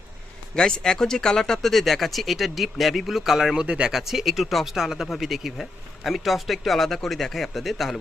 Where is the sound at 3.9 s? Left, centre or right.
Centre.